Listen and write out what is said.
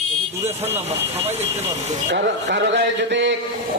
দূরে সর না, সবাই দেখতে পারবে। কারো গায়ে যদি।